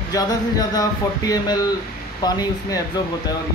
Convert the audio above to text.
ज़्यादा से ज़्यादा 40 ml पानी उसमें एब्जॉर्ब होता है। और।